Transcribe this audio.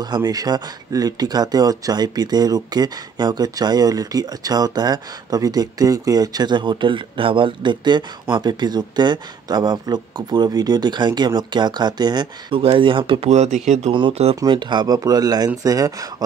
हमेशा लिट्टी खाते हैं और चाय पीते हैं रुक के। यहाँ का चाय और लिट्टी अच्छा होता है। तो अभी देखते हैं कोई अच्छा सा होटल ढाबा देखते हैं, वहाँ पे फिर रुकते हैं। तो अब आप लोग को पूरा वीडियो दिखाएंगे हम लोग क्या खाते हैं। तो गाइस यहाँ पे पूरा देखिए दोनों तरफ में ढाबा पूरा लाइन से है।